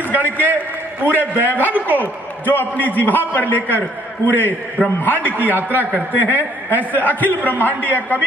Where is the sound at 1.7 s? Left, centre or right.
Right.